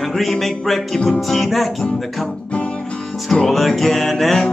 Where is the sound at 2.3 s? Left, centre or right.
Left.